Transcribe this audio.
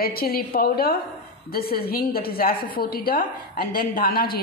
Red chili powder, this is hing, that is asafoetida, and then dhana.